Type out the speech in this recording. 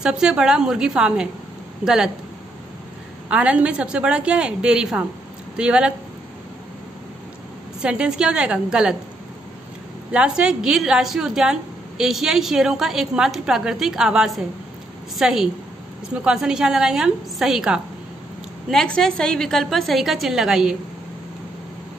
सबसे बड़ा मुर्गी फार्म है, गलत। आनंद में सबसे बड़ा क्या है? Dairy farm. तो ये वाला सेंटेंस क्या हो जाएगा? गलत। लास्ट है, गिर राष्ट्रीय उद्यान एशियाई शेरों का एकमात्र प्राकृतिक आवास है, सही। इसमें कौन सा निशान लगाएंगे हम? सही का। नेक्स्ट है, सही विकल्प पर सही का चिन्ह लगाइए।